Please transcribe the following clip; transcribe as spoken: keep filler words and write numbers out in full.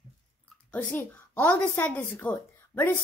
You see, all the sand is gone, but it's